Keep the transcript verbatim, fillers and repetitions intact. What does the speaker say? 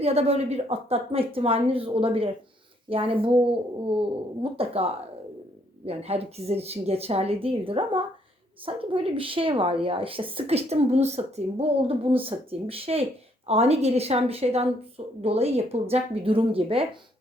Ya da böyle bir atlatma ihtimaliniz olabilir. Yani bu mutlaka yani her ikizler için geçerli değildir ama sanki böyle bir şey var ya, işte sıkıştım bunu satayım, bu oldu bunu satayım, bir şey ani gelişen bir şeyden dolayı yapılacak bir durum gibi.